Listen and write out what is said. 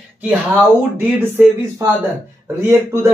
कि how did Sebi's father react to the